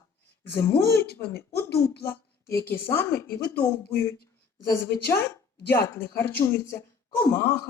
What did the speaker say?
Зимують вони у дуплах, які саме і видовбують. Зазвичай дятли харчуються комахами.